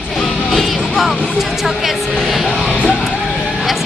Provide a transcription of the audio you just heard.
Y hubo muchos choques y así.